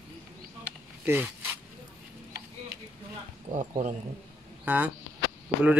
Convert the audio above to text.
Okay. Ako ram ko. Ha? Kabalo.